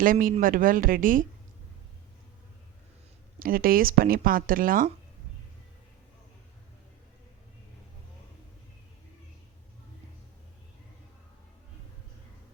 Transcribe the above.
மீன் வறுவல் ரெடி. இதை டேஸ்ட் பண்ணி பார்த்துடலாம்.